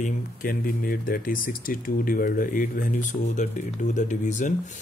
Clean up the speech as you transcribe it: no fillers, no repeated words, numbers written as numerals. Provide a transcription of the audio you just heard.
Can be made, that is 62 divided by 8. When you do the division,